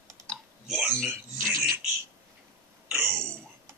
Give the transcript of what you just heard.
1 minute. Go.